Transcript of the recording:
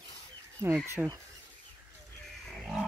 अच्छा।